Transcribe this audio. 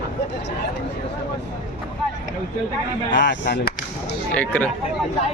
हा, चालेल. एक.